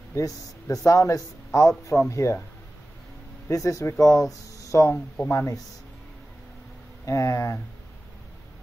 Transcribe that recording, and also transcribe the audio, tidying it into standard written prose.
The sound is out from here. This is we call song Pemanis. And